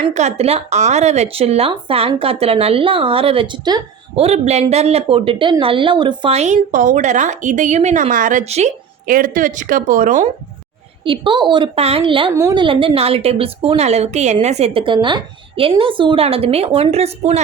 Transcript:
Fan காற்றுல ஆற வச்சிடலாம். ஃபேன் காற்றுல நல்லா ஆற வச்சுட்டு ஒரு பிளெண்டரில் போட்டுட்டு நல்லா ஒரு ஃபைன் பவுடராக இதையுமே நம்ம அரைச்சி எடுத்து வச்சுக்க போகிறோம். இப்போது ஒரு பேனில் 3லேருந்து 4 டேபிள் ஸ்பூன் அளவுக்கு எண்ணெய் சேர்த்துக்கோங்க. எண்ணெய் சூடானதுமே 1.5 ஸ்பூன்.